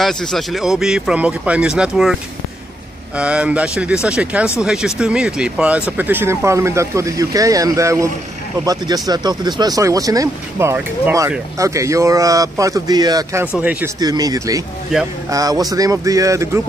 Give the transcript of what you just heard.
Guys, this is actually Obi from Occupy News Network, and actually this actually cancel HS2 immediately. It's a petition in parliament.co.uk, and we're about to just talk to this person. Sorry, what's your name? Mark. Mark. Here. Okay, you're part of the cancel HS2 immediately. Yep. What's the name of the group?